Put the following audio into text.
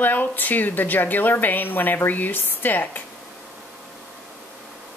To the jugular vein whenever you stick.